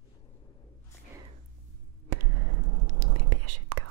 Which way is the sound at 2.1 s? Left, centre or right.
Right.